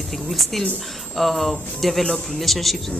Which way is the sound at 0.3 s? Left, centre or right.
Centre.